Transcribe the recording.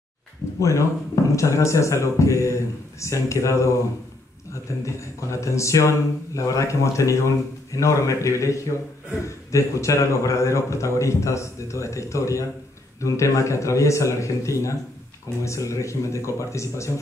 Bueno, muchas gracias a los que se han quedado con atención. La verdad que hemos tenido un enorme privilegio de escuchar a los verdaderos protagonistas de toda esta historia, de un tema que atraviesa la Argentina, como es el régimen de coparticipación.